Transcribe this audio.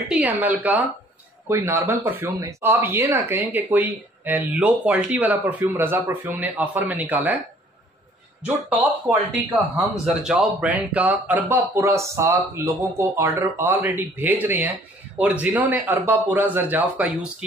30 ml का कोई normal perfume नहीं। आप ये ना कहें कि कोई लो क्वालिटी वाला परफ्यूम रज़ा परफ्यूम ने ऑफर में निकाला है। जो टॉप क्वालिटी का हम ज़रजाव ब्रांड का अरबा पूरा साथ लोगों को ऑर्डर ऑलरेडी भेज रहे हैं और जिन्होंने अरबा पूरा ज़रजाव का यूज़ किया।